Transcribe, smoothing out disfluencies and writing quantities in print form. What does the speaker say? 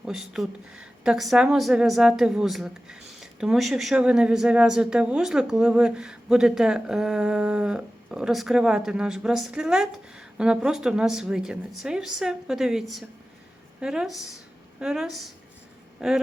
Ось тут, так само зав'язати вузлик. Тому що якщо ви не зав'язуєте вузлик, коли ви будете розкривати наш браслет, вона просто у нас витягнеться. І все, подивіться. Раз, раз.